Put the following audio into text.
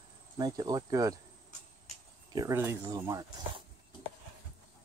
Make it look good. Get rid of these little marks.